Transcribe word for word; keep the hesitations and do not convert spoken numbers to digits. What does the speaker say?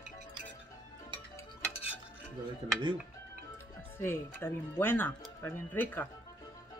Ya ve que le digo. Sí, está bien buena, está bien rica.